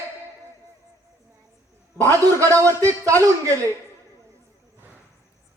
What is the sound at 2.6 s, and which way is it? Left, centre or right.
Speech, right.